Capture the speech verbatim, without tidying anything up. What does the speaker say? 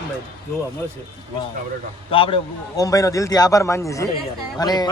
જોવા મળશે. તો આપણે ઓમભાઈનો દિલથી આભાર માનીએ છીએ અને.